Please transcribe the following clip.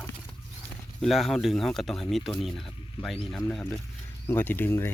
เวลาเฮาดึงเฮาก็ต้องให้มีตัวนี้นะครับ ใบนี้นำนะครับเด้อ มันก็สิดึงได้